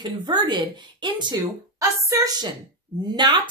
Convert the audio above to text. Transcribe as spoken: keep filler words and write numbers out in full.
Converted into assertion, not.